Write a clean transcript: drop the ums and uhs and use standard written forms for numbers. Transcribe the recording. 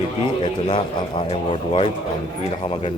Ito na ang IAM Worldwide, ang pinakamaganda.